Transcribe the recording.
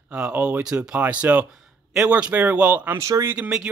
all the way to the Pi. So it works very well. I'm sure you can make your